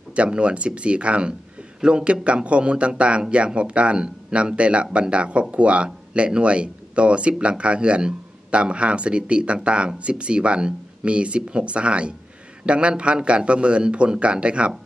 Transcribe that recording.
ຈຳນວນ 14 ຄັ້ງ, ລົງເກັບກຳຂໍ້ມູນຕ່າງໆຢ່າງຮອບດ້ານນຳແຕ່ລະບັນດາຄອບຄົວ ແລະ ໜ່ວຍຕໍ່ 10 ຫຼັງຄາເຮືອນ ຕາມຮ່າງສະຖິຕິຕ່າງໆ 14 ວັນ ມີ 16 ສະຫາຍ. ດັ່ງນັ້ນ, ຜ່ານການປະເມີນຜົນການໄດ້ຮັບ